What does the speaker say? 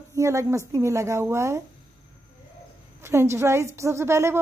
ये अलग मस्ती में लगा हुआ है। फ्रेंच फ्राइज सबसे पहले वो।